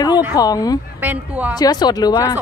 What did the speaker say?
รูปของ เป็นตัว เชื้อสดหรือว่า